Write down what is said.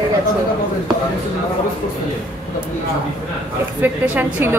Expectation ছিল।